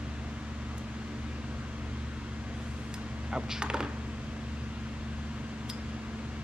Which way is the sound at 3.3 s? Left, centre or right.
Right.